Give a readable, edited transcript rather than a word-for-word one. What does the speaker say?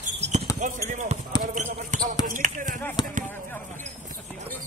Κόψε, Δήμο, άμα δεν μπορείς να πάρεις την μπάλα, κόψε.